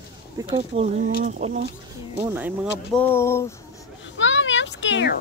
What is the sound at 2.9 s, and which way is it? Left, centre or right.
Speech, centre.